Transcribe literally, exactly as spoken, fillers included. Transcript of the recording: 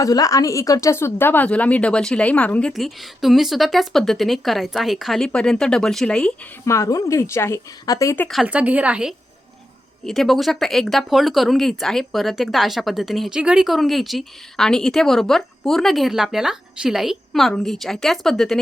बाजूला आणि इकडच्या सुद्धा बाजूला मी डबल शिलाई मारून घेतली. तुम्ही सुद्धा त्याच पद्धतीने करायचं आहे. खालीपर्यंत डबल शिलाई मारून घ्यायची आहे. आता इथे खालचा घेर आहे, इथे बघू शकता एकदा फोल्ड करून घ्यायचं आहे, परत एकदा अशा पद्धतीने ह्याची घडी करून घ्यायची आणि इथे बरोबर पूर्ण घेरला आपल्याला शिलाई मारून घ्यायची आहे. त्याच पद्धतीने.